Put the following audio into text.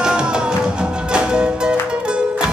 (no speech)